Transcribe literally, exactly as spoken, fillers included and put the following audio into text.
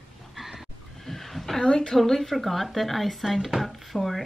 I like totally forgot that I signed up for